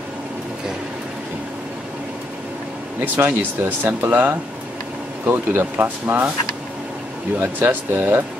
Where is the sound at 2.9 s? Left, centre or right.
Right.